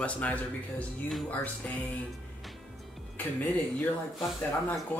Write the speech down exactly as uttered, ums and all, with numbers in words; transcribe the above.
Westernizer because you are staying committed. You're like, fuck that. I'm not going.